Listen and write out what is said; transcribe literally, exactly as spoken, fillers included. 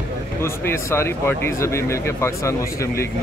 तो उस पर ये सारी पार्टीज़ अभी मिलकर पाकिस्तान मुस्लिम लीग।